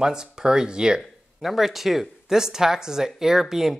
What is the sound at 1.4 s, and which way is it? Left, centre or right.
Speech, centre.